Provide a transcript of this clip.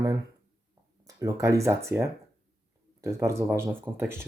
Lokalizację. To jest bardzo ważne w kontekście.